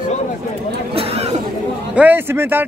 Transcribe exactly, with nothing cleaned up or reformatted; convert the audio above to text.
Ey, semental.